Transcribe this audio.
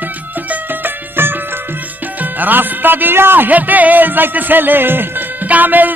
রাস্তা দিয়া হেঁটে যাইতে ছেলে কামেল।